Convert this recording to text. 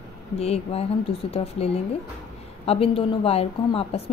ये एक वायर हम दूसरी तरफ ले लेंगे। अब इन दोनों वायर को हम आपस में